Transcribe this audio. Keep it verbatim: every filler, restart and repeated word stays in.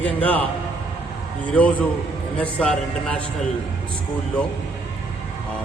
ముఖ్యంగా ఈరోజు NSR international స్కూల్లో.